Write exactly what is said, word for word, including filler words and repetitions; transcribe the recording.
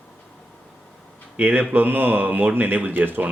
Aeroplane మోడ్ని enable చేస్తూ.